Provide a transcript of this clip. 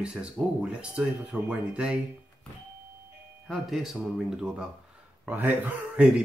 He says, oh, let's save it for a rainy day. How dare someone ring the doorbell? Right, really.